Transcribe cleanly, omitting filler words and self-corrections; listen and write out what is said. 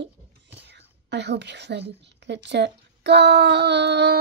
I hope you're ready. Get set, go!